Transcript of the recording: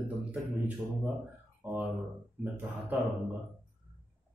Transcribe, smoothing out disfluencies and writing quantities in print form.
दम तक नहीं छोड़ूंगा और मैं पढ़ाता रहूँगा।